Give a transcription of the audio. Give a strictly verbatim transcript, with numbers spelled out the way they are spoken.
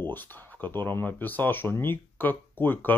Пост, в котором написал, что никакой